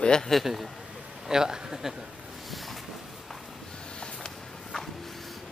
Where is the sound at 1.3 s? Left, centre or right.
Centre.